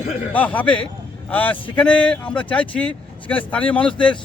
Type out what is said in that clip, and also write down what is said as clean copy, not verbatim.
বা হবে, সেখানে আমরা চাইছি সেখানে স্থানীয় মানুষদের।